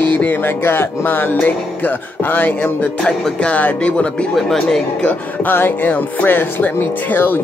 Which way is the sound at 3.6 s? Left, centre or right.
Left.